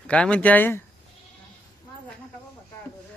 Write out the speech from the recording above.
काय म्हणते आई?